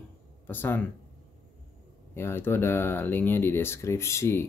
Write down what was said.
Pesan. Ya, itu ada linknya di deskripsi.